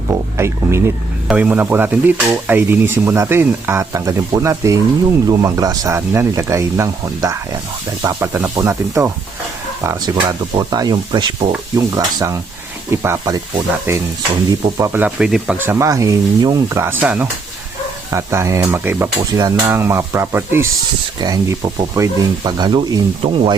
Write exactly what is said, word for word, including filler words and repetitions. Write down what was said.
Po ay uminit. Gawin muna po natin dito ay linisin muna natin at tanggalin po natin yung lumang grasa na nilagay ng Honda. Ayan o, dahil papalitan na po natin to para sigurado po tayong fresh po yung grasang ipapalit po natin. So hindi po pa pala pwede pagsamahin yung grasa, no? At uh, magkaiba po sila ng mga properties, kaya hindi po po pwedeng paghaluin tong white.